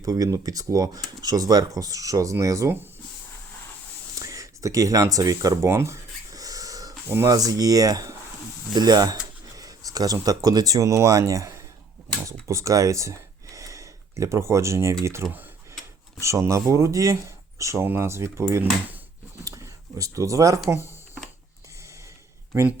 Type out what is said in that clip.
Відповідно під скло, що зверху, що знизу. Такий глянцевий карбон. У нас є для, скажімо так, кондиціонування. У нас опускаються для проходження вітру, що на бороді, що у нас відповідно ось тут зверху. Він